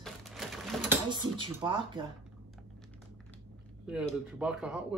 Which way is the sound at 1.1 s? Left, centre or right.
Centre.